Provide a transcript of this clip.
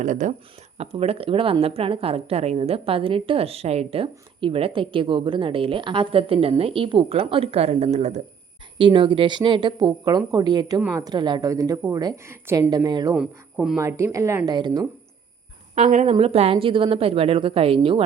ഉള്ളത്. അപ്പോൾ ഇവിടെ വന്നപ്പോഴാണ് കറക്റ്റ് അറിയുന്നത് 18 വർഷമായിട്ട് ഇവിടെ തെക്കേ ഗോപുര നടയിൽ അത്തത്തിന്റെ അന്ന് ഈ പൂക്കളം ഒരുക്കാറുണ്ടെന്നുള്ളത്. ഇനോഗ്രേഷനായിട്ട് പൂക്കളും കൊടിയേറ്റവും മാത്രമല്ല കേട്ടോ, ഇതിന്റെ കൂടെ ചെണ്ടമേളവും കുമ്മാട്ടിയും എല്ലാം ഉണ്ടായിരുന്നു. അങ്ങനെ നമ്മൾ പ്ലാൻ ചെയ്ത് വന്ന പരിപാടികളൊക്കെ കഴിഞ്ഞു.